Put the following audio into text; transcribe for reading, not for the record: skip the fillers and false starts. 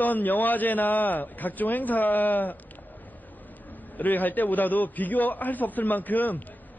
어떤 영화제나 각종 행사를 갈 때보다도 비교할 수 없을 만큼.